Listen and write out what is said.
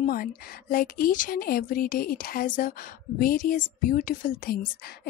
Like each and every day it has a various beautiful things.